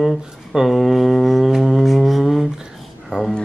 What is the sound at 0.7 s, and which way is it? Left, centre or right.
Mantra, centre.